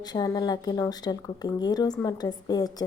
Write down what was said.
Channel Akhil hostel cooking. ఈరోజు మన recipe వచ్చేసి